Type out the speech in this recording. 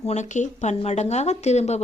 உனக்கே பன்மடங்காக திரும்ப.